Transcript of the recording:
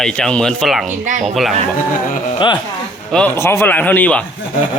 จังเหมือนฝรั่งของฝรั่งบ่ เออของฝรั่งเท่านี้บ่